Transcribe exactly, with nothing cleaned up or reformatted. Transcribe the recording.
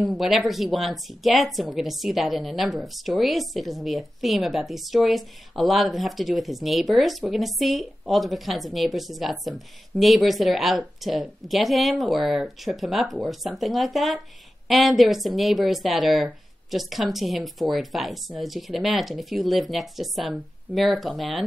Whatever he wants, he gets, and we're gonna see that in a number of stories. There's gonna be a theme about these stories. A lot of them have to do with his neighbors. We're gonna see all different kinds of neighbors. He's got some neighbors that are out to get him or trip him up or something like that. And there are some neighbors that are just come to him for advice. Now, as you can imagine, if you live next to some miracle man,